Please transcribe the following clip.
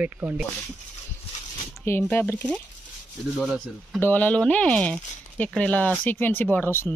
పెట్టుకోండి. ఏం ఫ్యాబ్రిక్ ఇది? ఇది డోలా సిల్క్. డోలాలోనే ఇక్కడ ఇలా సీక్వెన్సీ బార్డర్ వస్తుంది.